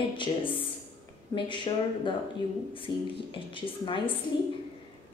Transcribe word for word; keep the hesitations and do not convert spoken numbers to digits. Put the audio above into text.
Edges. Make sure that you seal the edges nicely.